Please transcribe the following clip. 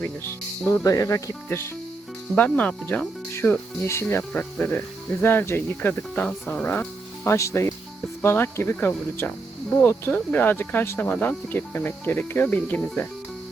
Buğdaya rakiptir. Ben ne yapacağım? Şu yeşil yaprakları güzelce yıkadıktan sonra haşlayıp ıspanak gibi kavuracağım. Bu otu birazcık haşlamadan tüketmemek gerekiyor, bilginize.